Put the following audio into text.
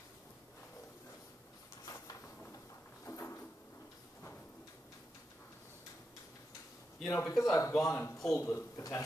You know, because I've gone and pulled the potential.